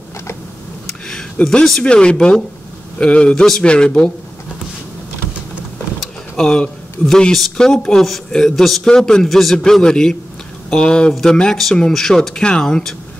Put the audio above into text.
This variable, the scope and visibility of the maximum shot count.